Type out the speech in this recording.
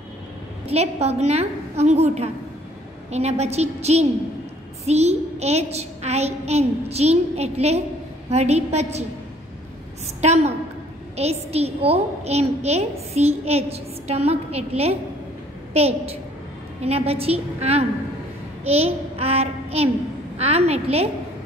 એટલે પગના અંગૂઠા. એના પછી ચીન, CHIN, ચીન એટલે હડીપચી. Stomach, STOMACH, stomach એટલે પેટ. એના પછી arm, ARM, arm એટલે.